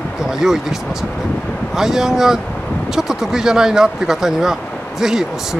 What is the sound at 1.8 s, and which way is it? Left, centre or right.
Speech, centre.